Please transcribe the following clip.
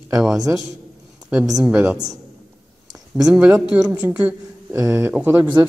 Evazer ve bizim Vedat. Bizim Vedat diyorum çünkü o kadar güzel.